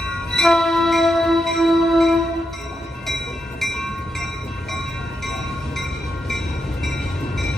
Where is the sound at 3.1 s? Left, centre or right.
Centre.